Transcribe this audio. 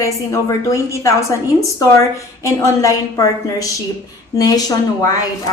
In over 20,000 in-store and online partnership nationwide.